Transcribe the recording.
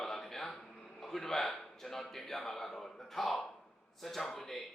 ပါခင်ဗျာ။အခုတစ်ပတ်ကျွန်တော်တင်ပြမှာကတော့2016ခုနှစ်။